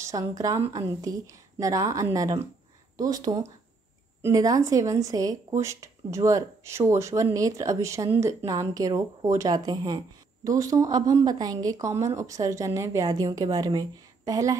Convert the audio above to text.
संक्रामंति नरा अन्नरम। दोस्तों, निदान सेवन से कुष्ठ, ज्वर, शोष व नेत्र अभिसंध नाम के रोग हो जाते हैं। दोस्तों, अब हम बताएंगे कॉमन उपसर्जन्य व्याधियों के बारे में। पहला।